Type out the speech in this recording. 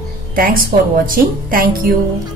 Thanks for watching. Thank you.